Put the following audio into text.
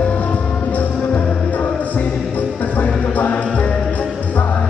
The belly of the city, that's where you'll find Betty.